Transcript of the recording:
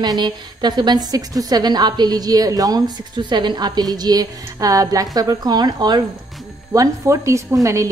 मैंने तकरीबन 6 to 7 आप ले लीजिए लौंग, 6 to 7 आप ले लीजिए ब्लैक पेपरकॉर्न और 1/4 टीस्पून मैंने।